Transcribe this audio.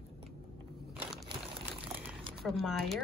From Meijer.